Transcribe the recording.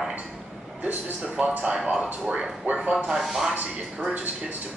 This is the Funtime Auditorium, where Funtime Foxy encourages kids to